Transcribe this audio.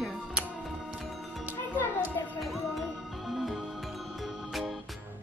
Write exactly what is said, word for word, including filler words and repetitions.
I got a different one.